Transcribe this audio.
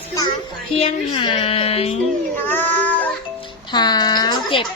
เพียงหาง เท้าเจ็บ